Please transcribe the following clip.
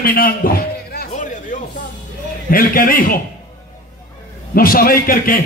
Terminando. El que dijo, no sabéis que el que.